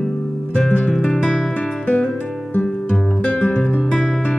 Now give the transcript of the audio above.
(no speech)